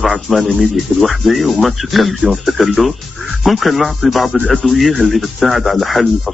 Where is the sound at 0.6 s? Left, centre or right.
Centre.